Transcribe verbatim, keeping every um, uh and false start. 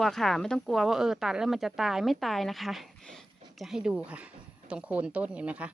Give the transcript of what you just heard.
ค่ะ ไม่ต้องกลัวว่าเออตัดแล้วมันจะตายไม่ตายนะคะ จะให้ดูค่ะ ตรงโคนต้นเห็นไหมคะ